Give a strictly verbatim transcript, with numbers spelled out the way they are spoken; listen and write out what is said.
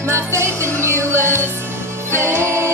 My faith in you is fading.